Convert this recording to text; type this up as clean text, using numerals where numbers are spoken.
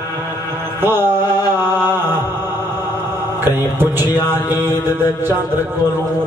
ہاں، کہیں پچھیا عید دے چندر کولوں،